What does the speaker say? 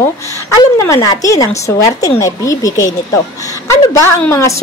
Alam naman natin ang swerteng nabibigay nito. Ano ba ang mga